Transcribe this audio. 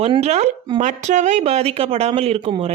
ஒன்றால் மற்றவை பாதிக்கப்படாமல் இருக்கும் முறை.